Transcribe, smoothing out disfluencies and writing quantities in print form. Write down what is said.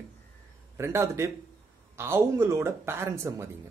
ரெண்டாவது டிப், அவங்களோட பேரண்ட்ஸை மதிங்க.